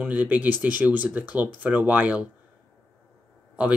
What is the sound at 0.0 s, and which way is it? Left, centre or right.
Speech, right.